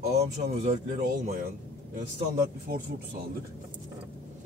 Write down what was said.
Ağam şam özellikleri olmayan, yani standart bir Ford Focus aldık.